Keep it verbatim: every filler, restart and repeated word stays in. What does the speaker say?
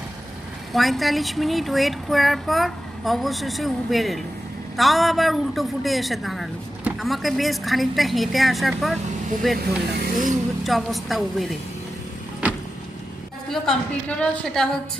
পঁয়তাল্লিশ minute wait করার পর অবশেষে উবের এলো, তাও আবার উল্টো ফুটে এসে দাঁড়ালো। আমাকে বেশ খানিকটা হেঁটে আসার পর উবের ধরলাম। এই হচ্ছে অবস্থা উবেরে। কাজগুলো কমপ্লিট হলো, সেটা হচ্ছে।